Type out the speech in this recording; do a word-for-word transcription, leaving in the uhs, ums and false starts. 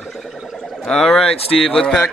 All right, Steve, let's pack.